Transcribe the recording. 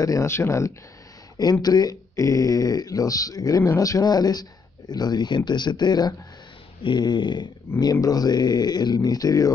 Nacional entre los gremios nacionales, los dirigentes de CTERA, miembros del Ministerio.